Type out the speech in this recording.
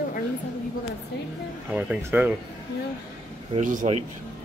Are these all the people that stayed here? Oh, I think so. Yeah. There's this like